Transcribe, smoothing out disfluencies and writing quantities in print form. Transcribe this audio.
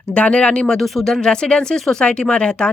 ધાનેરાની Madhusudan residency સોસાયટીમાં રહેતા.